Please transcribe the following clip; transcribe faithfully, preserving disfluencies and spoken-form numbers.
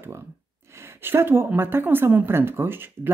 Światło ma taką samą prędkość dla